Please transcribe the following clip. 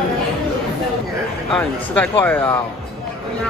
啊，你吃太快了啊！